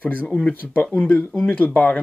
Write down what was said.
Von diesem unmittelbaren.